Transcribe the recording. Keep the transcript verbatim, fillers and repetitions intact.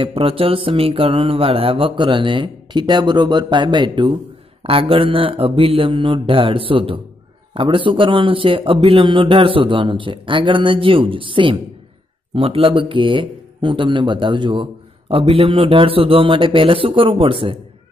પ્રચલ સમીકરણવાળા વક્રને theta બરોબર pi by two આગળના અભિલંબનો ઢાળ શોધો. આપણે શું કરવાનું છે? અભિલંબનો ઢાળ શોધવાનો છે, આગળના જેવું જ સેમ. મતલબ કે હું તમને બતાવું, જુઓ, અભિલંબનો ઢાળ શોધવા માટે પહેલા શું કરવું પડશે?